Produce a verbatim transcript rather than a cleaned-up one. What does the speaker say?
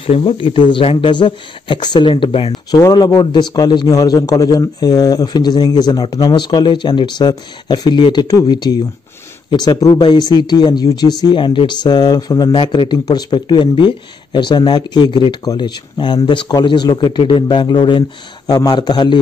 Framework, it is ranked as a excellent band. So overall about this college, New Horizon College uh, of Engineering is an autonomous college and it's uh, affiliated to V T U. It's approved by A C T and U G C, and it's uh, from the N A C rating perspective, N B A, it's a N A C A grade college. And this college is located in Bangalore in uh, Marathahalli.